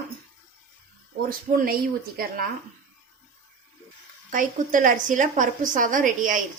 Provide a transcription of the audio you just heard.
ஒரு ஸ்பூன் நெய் ஊற்றிக்கிறலாம். கைக்குத்தல் அரிசியில் பருப்பு சாதம் ரெடி ஆயிடுச்சு.